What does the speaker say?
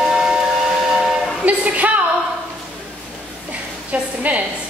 Mr. Cowell, just a minute.